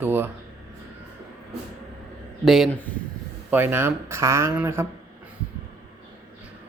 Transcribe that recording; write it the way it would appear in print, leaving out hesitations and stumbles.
ตัว เดน ปล่อยน้ำค้างนะครับ